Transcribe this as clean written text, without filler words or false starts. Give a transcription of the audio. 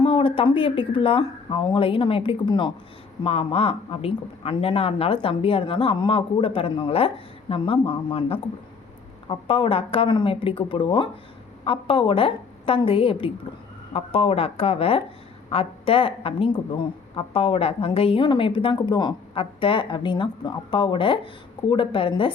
அம்மாவோட தம்பி எப்படி கூப்பிடலாம்? அவங்களையும் நம்ம எப்படி கூப்பிடணும்? மாமா அப்படின்னு கூப்பிடணும். அண்ணனாக இருந்தாலும் தம்பியாக இருந்தாலும் அம்மா கூட பிறந்தவங்கள நம்ம மாமான்னு தான் கூப்பிடுவோம். அப்பாவோட அக்காவை நம்ம எப்படி கூப்பிடுவோம்? அப்பாவோட தங்கையை எப்படி கூப்பிடுவோம்? அப்பாவோட அக்காவை அத்தை அப்படின்னு கூப்பிடுவோம். அப்பாவோட தங்கையும் நம்ம எப்படி தான் கூப்பிடுவோம்? அத்தை அப்படின்னு தான் கூப்பிடுவோம். அப்பாவோட கூட பிறந்த.